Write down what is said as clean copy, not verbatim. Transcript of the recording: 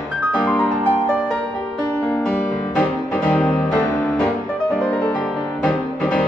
(no speech)